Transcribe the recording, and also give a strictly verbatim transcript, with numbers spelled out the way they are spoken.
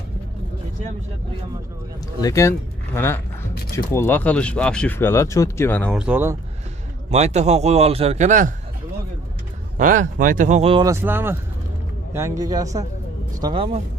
Kecha ham ishlab turgan mashina bo'lgan. Lekin mana чехол lar qilish, обшивка lar чётко mana, o'rtoqlar. Magnitofon qo'yib olishar ekan a? Ha, magnitofon qo'yib olasizlarmi? Yangi egasi. Shunaqami?